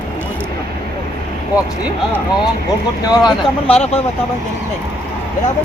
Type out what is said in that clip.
કોક છે. હા. આમ ગોળ ગોળ ફેરવવાના. તમને મારા કોઈ બતાવવાની જરૂર નહીં, બરાબર?